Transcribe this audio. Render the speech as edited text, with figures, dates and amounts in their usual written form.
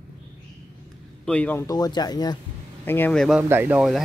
Tùy vòng tua chạy nha. Anh em về bơm đẩy đồi là.